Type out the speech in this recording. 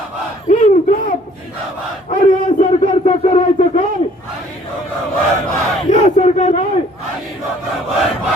इन्कलाब! अरे, या सरकारचं करायचं काय? या सरकार काय?